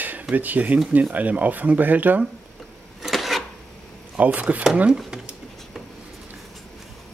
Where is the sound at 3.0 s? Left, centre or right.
Centre.